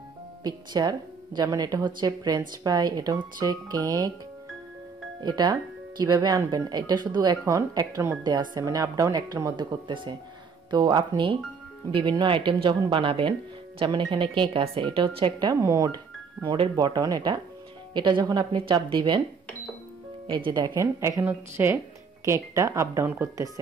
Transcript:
Picture, যেমন এটা হচ্ছে ফ্রেঞ্চ ফ্রাই, এটা হচ্ছে কেক। এটা কিভাবে আনবেন, এটা শুধু এখন একটার মধ্যে আছে, মানে আপ ডাউন একটার মধ্যে করতেছে। তো আপনি বিভিন্ন আইটেম যখন বানাবেন, যেমন এখানে কেক আছে, এটা হচ্ছে একটা মোডের বটন। এটা যখন আপনি চাপ দিবেন, এই যে দেখেন এখন হচ্ছে কেকটা আপ ডাউন করতেছে।